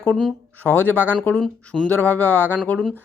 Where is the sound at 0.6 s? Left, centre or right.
Left.